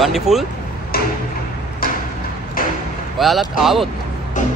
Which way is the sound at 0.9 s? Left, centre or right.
Left.